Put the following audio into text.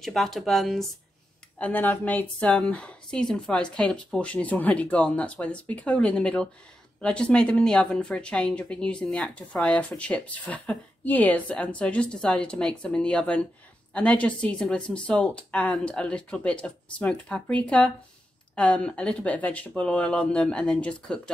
Ciabatta buns. And then I've made some seasoned fries. Caleb's portion is already gone. That's why there's a big hole in the middle. But I just made them in the oven for a change. I've been using the Actifryer for chips for years. And so I just decided to make some in the oven. And they're just seasoned with some salt and a little bit of smoked paprika, a little bit of vegetable oil on them, and then just cooked